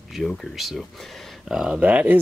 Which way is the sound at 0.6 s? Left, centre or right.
Centre.